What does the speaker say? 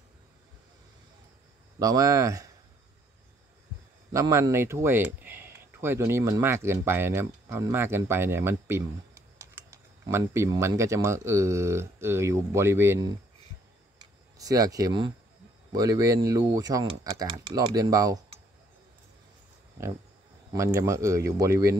ต่อมา น้ำมันในถ้วยตัวนี้มันมากเกินไปนะพอมันมากเกินไปเนี่ยมันปิ่ม มันก็จะมา อยู่บริเวณ เสื้อเข็ม บริเวณรูช่องอากาศรอบเดินเบา นะครับ มันจะมาอยู่บริเวณ